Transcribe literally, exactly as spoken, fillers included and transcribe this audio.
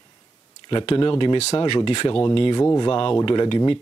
La teneur du message aux différents niveaux va au-delà du mythe.